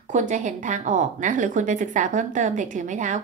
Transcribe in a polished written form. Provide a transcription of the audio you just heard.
คุณจะเห็นทางออกนะ หรือคุณไปศึกษาเพิ่มเติมเด็กถือไม้เท้า